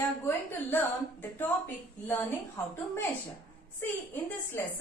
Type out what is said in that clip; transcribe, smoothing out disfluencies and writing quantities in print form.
We are going to learn the topic learning how to measure. See, in this lesson,